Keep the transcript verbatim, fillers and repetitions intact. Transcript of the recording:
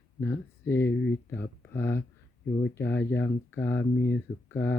นะเสวิตัพพาโยจายังกาเมสุกา